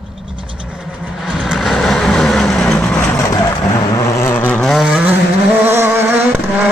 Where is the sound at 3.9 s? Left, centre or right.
Left.